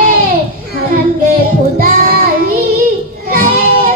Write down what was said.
हमके खुदा ही।